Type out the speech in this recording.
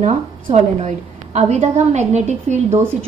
Solenoid. अभी तक हम मैग्नेटिक फील्ड दो।